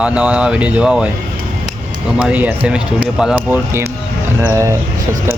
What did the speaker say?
નવા નવા વિડીયો જોવા હોય તો અમારી SME studio Palanpur team અને સબસ્ક્રાઈબ.